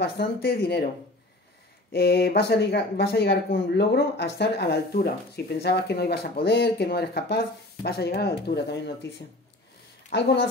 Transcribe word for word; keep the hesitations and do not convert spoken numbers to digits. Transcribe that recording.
Bastante dinero. Eh, vas a ligar, vas a llegar con un logro a estar a la altura. Si pensabas que no ibas a poder, que no eres capaz, vas a llegar a la altura, también noticia. Algo nace.